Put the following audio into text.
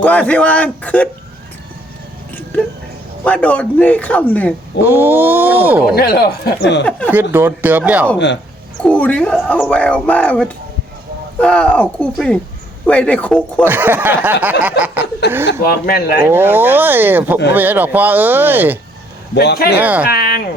ก็สิว่าคิดมาโดนนี่คำนี่ โอ้ โดนเนี่ยเหรอ คือโดนเติบแล้ว เออ กูนี่เอาไปเอามาว่าเอากูไปไว้ในคุกคน บอกแม่นหลาย โอ้ย ผมบ่เป็นหยังดอกพ่อเอ้ย บอก เป็นแค่แนวทาง